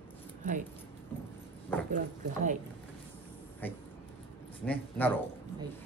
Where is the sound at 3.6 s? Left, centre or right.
Centre.